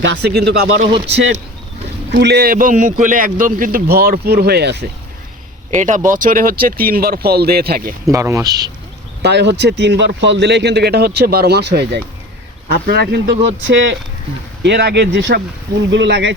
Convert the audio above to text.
গাছে কিন্তু আবারও হচ্ছে কুলে এবং মুকুলে একদম কিন্তু ভরপুর হয়ে আছে। এটা বছরে হচ্ছে তিনবার ফল দিয়ে থাকে, 12 মাস। তাই হচ্ছে তিনবার ফল দিলেই কিন্তু এটা হচ্ছে 12 মাস হয়ে যায়। আপনারা কিন্তু হচ্ছে এর আগে যেসব ফুলগুলো লাগাই।